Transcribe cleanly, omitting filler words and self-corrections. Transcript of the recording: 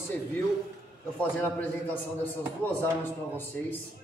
Você viu eu fazendo a apresentação dessas duas armas para vocês.